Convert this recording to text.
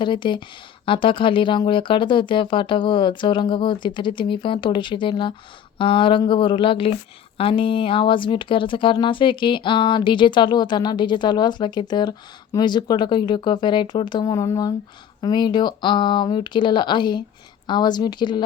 तर इथे आता खाली रांगोळ्या काढत होत्या पाटावर चौरंगाभोवती, तरी ते मी पण थोडीशी त्यांना रंग भरू लागली. आणि आवाज म्यूट करायचं कारण असं आहे की DJ चालू होता ना, DJ चालू असला की तर म्युझिक पडलं का व्हिडिओ कॉपीराईट पडतो, म्हणून मग मी व्हिडिओ म्यूट केलेला आहे, आवाज म्यूट केलेला.